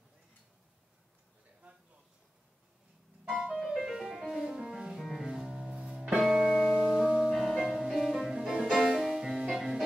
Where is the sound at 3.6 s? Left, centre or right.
Centre.